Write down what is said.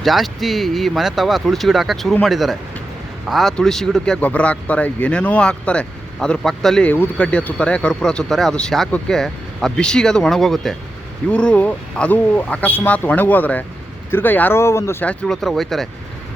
ಜಾಸ್ತಿ ಈ ಮನೆ ತವ ತುಳಸಿ ಗಿಡ ಹಾಕಕ್ಕೆ ಶುರು ಮಾಡಿದ್ದಾರೆ. ಆ ತುಳಸಿ ಗಿಡಕ್ಕೆ ಗೊಬ್ಬರ ಹಾಕ್ತಾರೆ, ಏನೇನೋ ಹಾಕ್ತಾರೆ. ಅದ್ರ ಪಕ್ಕದಲ್ಲಿ ಊದು ಕಡ್ಡಿ ಹಚ್ಚುತ್ತಾರೆ, ಕರ್ಪೂರ ಹಚ್ಚುತ್ತಾರೆ. ಅದು ಶಾಖಕ್ಕೆ ಆ ಬಿಸಿಗೆ ಅದು ಒಣಗೋಗುತ್ತೆ. ಇವರು ಅದು ಅಕಸ್ಮಾತ್ ಒಣಗೋದ್ರೆ ತಿರ್ಗಾ ಯಾರೋ ಒಂದು ಶಾಸ್ತ್ರಿಗಳ ಹತ್ರ ಹೋಯ್ತಾರೆ.